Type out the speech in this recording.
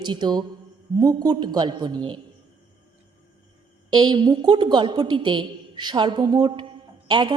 রচিত মুকুট গল্প নিয়ে। এই মুকুট গল্পটিতে সর্বমোট 11।